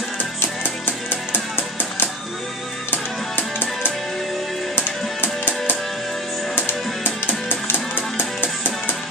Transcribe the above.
(no speech)